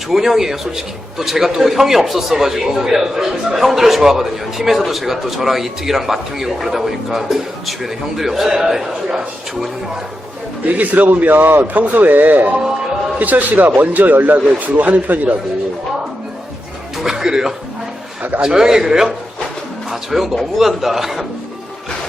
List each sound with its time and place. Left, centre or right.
0.1 s a man's voice: centre
10.7 s a man's voice: right
17.0 s a man's voice: centre
18.2 s a man's voice: right
18.4 s a man's voice: centre